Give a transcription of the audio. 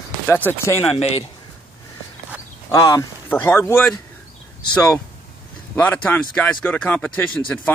That's a chain I made for hardwood. So a lot of times guys go to competitions and find